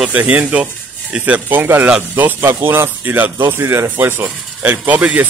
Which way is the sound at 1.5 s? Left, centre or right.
Right.